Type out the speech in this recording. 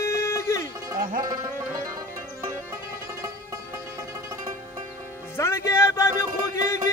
زړګی به مې خوږېږي.